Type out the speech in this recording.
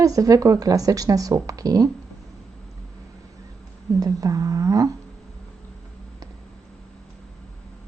Zwykłe, klasyczne słupki. 2.